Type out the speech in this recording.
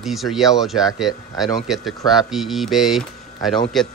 These are Yellowjacket. I don't get the crappy eBay. I don't get